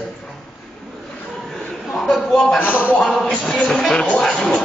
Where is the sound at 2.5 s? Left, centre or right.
Left.